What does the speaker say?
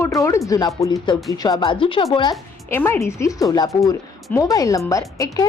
Road, जुना police चौकीच्या बाजूच्या बोळात, MIDC Solapur. Mobile number 91.